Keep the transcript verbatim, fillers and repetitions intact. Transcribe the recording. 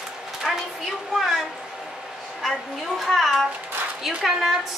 And if you want, and you have, you can add.